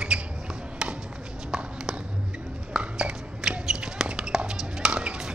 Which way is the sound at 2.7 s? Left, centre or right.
Centre.